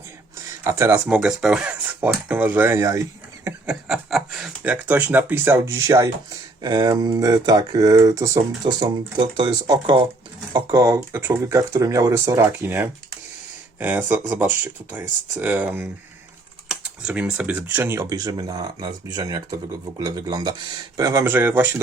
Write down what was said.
A teraz mogę spełniać swoje marzenia i jak ktoś napisał dzisiaj, tak, to jest oko człowieka, który miał rysoraki, nie? Zobaczcie, tutaj jest. Zrobimy sobie zbliżenie i obejrzymy na zbliżeniu, jak to w ogóle wygląda. Powiem wam, że właśnie.